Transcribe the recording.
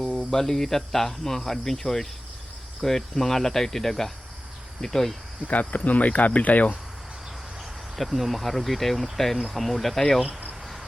Bali tatta, mga ka-adventures, ket mangala tayo ti daga. Ditoy, tapno maikabil tayo. Tapno makarugi tayo met tayo, makamula tayo.